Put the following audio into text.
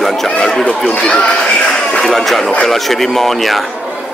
Lanciano, al Guido Biondi di Lanciano per la cerimonia.